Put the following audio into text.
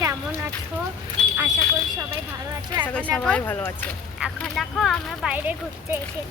কেমন আছো? আশা করি সবাই ভালো আছো। আশা করি সবাই ভালো আছে। এখন দেখো আমরা বাইরে ঘুরতে এসেছি।